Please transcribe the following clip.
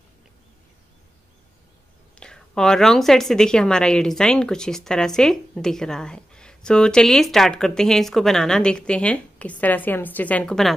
और wrong side से देखिए हमारा ये डिज़ाइन कुछ इस तरह से दिख रहा है। सो चलिए स्टार्ट करते हैं इसको बनाना, देखते हैं किस तरह से हम इस डिज़ाइन को बनाते हैं।